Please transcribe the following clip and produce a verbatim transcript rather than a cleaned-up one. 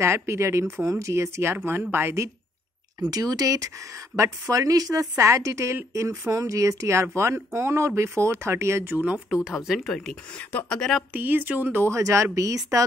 That period in form G S T R one by the due date, but furnish the said detail in form G S T R one on or before thirtieth June of two thousand twenty. तो अगर आप तीस जून दो हज़ार बीस तक।